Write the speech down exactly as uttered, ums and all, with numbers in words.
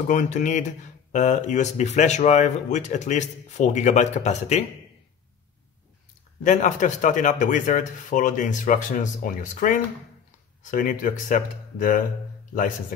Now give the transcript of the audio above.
Going to need a U S B flash drive with at least four gigabyte capacity. Then after starting up the wizard, follow the instructions on your screen. So you need to accept the license.